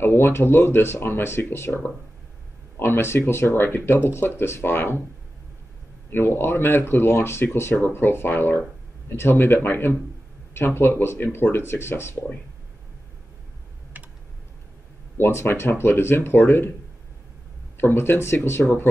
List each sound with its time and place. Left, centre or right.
0.0 s speech: left
2.8 s speech: left
6.0 s speech: left
13.9 s typing: right
15.1 s speech: left
17.7 s speech: left